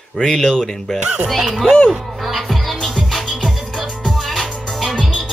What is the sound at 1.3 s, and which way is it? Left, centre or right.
Speech, centre.